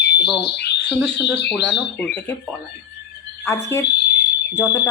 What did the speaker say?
এবং সুন্দর সুন্দর ফুল আনো, ফুল থেকে ফল আনো। আজকের যতটা।